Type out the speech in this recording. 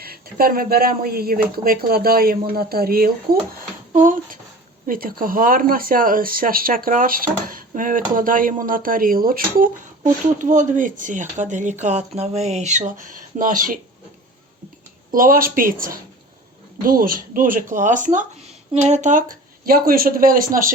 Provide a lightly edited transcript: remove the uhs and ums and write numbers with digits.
Тепер ми беремо її, викладаємо на тарілку. От, і така гарна, ся ще краща. Ми викладаємо на тарілочку. Отут, от, дивіться, яка делікатна вийшла. Наші лаваш піца. Дуже, дуже класна. Так. Дякую, що дивились наше.